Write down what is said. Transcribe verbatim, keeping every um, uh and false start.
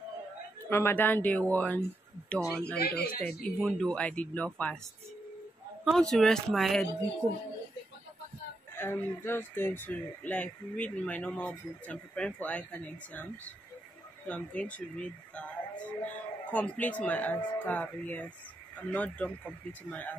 Ramadan day one done and dusted, even though I did not fast. I want to rest my head because I'm just going to like read my normal books. I'm preparing for ICAN exams, so I'm going to read that. Complete my azkar. Yes, I'm not done completing my.